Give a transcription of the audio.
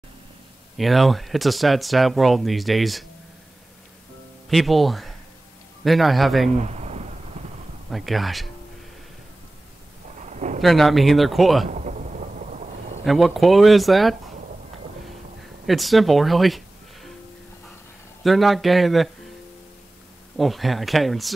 You know, it's a sad, sad world these days. People, they're not having... My God. They're not meeting their quota. And what quota is that? It's simple, really. They're not getting the... Oh man, I can't even...